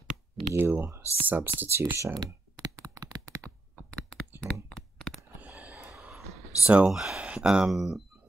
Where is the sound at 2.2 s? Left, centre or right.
Right.